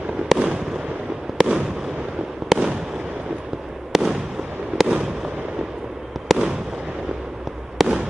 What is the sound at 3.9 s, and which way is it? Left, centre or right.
Fireworks, centre.